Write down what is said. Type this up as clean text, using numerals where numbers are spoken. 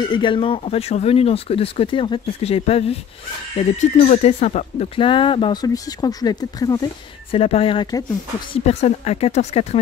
Également, en fait, je suis revenue de ce côté en fait parce que j'avais pas vu. Il y a des petites nouveautés sympas. Donc là, celui-ci, je crois que je vous l'avais peut-être présenté. C'est l'appareil raclette. Donc pour 6 personnes à 14,99.